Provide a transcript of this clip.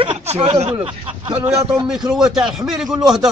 أنا نقول لك كانوا يعطوهم ميكروات تاع الحمير يقول له اهدر.